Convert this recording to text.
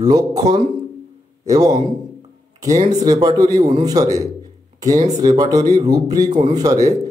লক্ষণ এবং কেন্টস রেপার্টরি অনুসারে, Kent's repertory rubric অনুসারে।